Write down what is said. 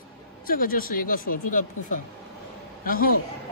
这个就是一个锁住的部分，然后。